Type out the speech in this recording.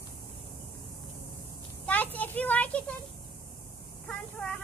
Guys, if you like it, then come to our